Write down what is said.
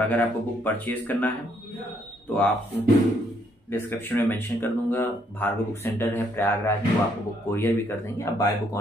अगर आपको book purchase करना है तो आप डिस्क्रिप्शन में मेंशन कर दूंगा, भार्गव बुक सेंटर है प्रयागराज में, वो आपको बुक कोरियर भी कर देंगे। आप बाय बुक।